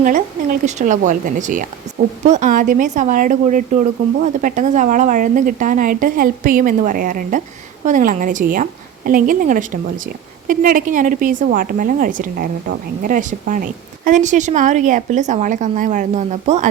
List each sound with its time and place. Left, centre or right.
0.0 s a woman's voice: right